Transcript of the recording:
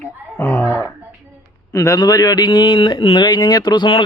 ആ, എന്താന്ന് പരിപാടി? ഇനി ഇന്ന് കഴിഞ്ഞ് കഴിഞ്ഞാൽ എത്ര ദിവസം?